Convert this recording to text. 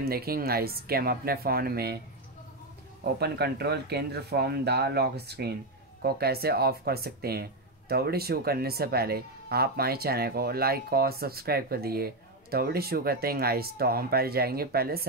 देखेंगे गाइस कि हम अपने फ़ोन में ओपन कंट्रोल केंद्र from the lock screen को कैसे ऑफ कर सकते हैं। तो वीडियो शुरू करने से पहले आप हमारे चैनल को लाइक और सब्सक्राइब कर दीजिए। तो वीडियो शुरू करते हैं गाइस। तो हम पहले जाएंगे पहले।